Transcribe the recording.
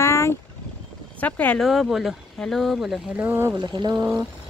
हाय सबको हेलो बोलो, हेलो बोलो, हेलो बोलो, हेलो।